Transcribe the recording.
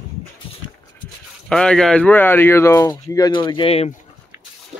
All right, guys, we're out of here, though. You guys know the game.